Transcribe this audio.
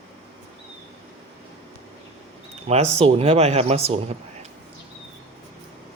มัดศูนย์เข้าไปครับมัดศูนย์เข้าไป